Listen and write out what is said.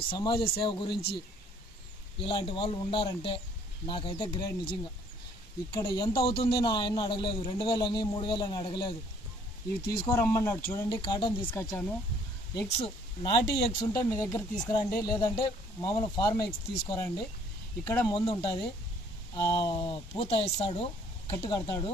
సమాజ సేవ గురించి ఇలాంటి వాళ్ళు ఉండారంటే నాకైతే గ్రేట్ నిజంగా. ఇక్కడ ఎంత అవుతుంది నా ఆయన అడగలేదు, 2000 అని 3000 అని అడగలేదు. ఇవి తీసుకోరమ్మన్నాడు. చూడండి, కాటన్ తీసుకొచ్చాను. ఎగ్స్, నాటి ఎగ్స్ ఉంటే మీ దగ్గర తీసుకురండి, లేదంటే మామూలు ఫార్మ్ ఎగ్స్ తీసుకురండి. ఇక్కడే మందు ఉంటుంది, పూత ఇస్తాడు, కట్టు కడతాడు.